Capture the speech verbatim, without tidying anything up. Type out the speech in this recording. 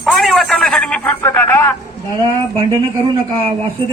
पाणी वाचवण्यासाठी मी फिरतोय दादा. दादा, भांडणं करू नका. वासुदेव.